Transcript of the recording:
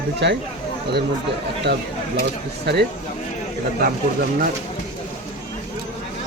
চাই তাদের মধ্যে একটা ব্লাউজ পিস শাড়ি, এটার দাম পড়বে আপনার।